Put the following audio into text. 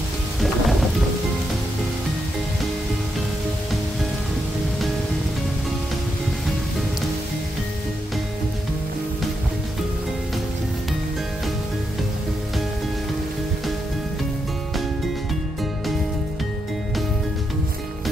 (no speech)